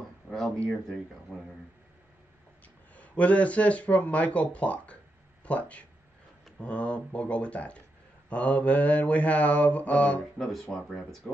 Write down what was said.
Or Elmir, there you go. Whatever. With an assist from Michael Plutch. We'll go with that. And then we have another Swamp Rabbits goal.